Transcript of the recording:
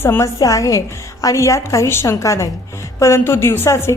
समस्या आहे आणि यात काही शंका नाही, परंतु दिवसाचे.